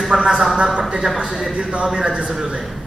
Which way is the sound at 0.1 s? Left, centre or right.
Centre.